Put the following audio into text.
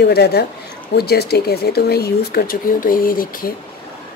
बताया था वो जस्ट एक ऐसे, तो मैं यूज़ कर चुकी हूँ। तो ये देखिए।